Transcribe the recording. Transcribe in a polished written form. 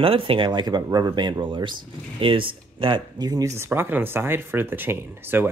Another thing I like about Rubberband rollers is that you can use the sprocket on the side for the chain. So